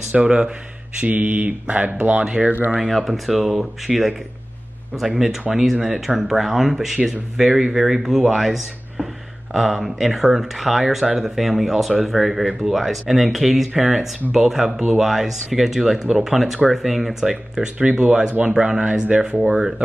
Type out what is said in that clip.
Minnesota. She had blonde hair growing up until she like was like mid-20s, and then it turned brown, but she has very, very blue eyes. And her entire side of the family also has very, very blue eyes. And then Katie's parents both have blue eyes. If you guys do like the little Punnett square thing, it's like there's 3 blue eyes, 1 brown eyes, therefore the